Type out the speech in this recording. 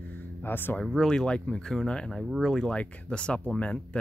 So I really like Mucuna, and I really like the supplement